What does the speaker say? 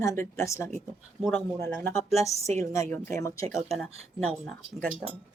100 plus lang ito. Murang-mura lang. Naka-plus sale ngayon. Kaya mag-check out ka na now na. Ang ganda, oh.